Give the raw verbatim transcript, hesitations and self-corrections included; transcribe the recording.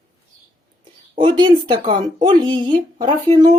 Один стакан олії рафінованої.